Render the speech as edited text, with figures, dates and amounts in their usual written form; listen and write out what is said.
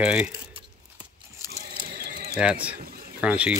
Okay, that's crunchy.